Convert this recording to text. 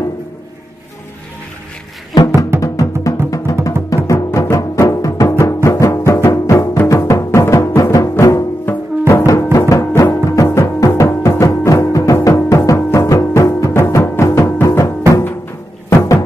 (no speech)